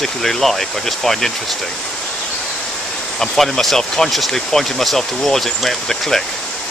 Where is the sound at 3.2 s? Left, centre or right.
Centre.